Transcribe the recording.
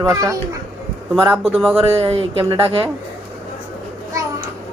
ভাষা? তোমার আব্বু তোমার কেমনে ডাকে?